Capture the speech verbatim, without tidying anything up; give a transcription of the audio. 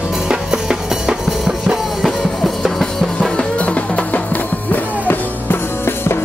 (no speech)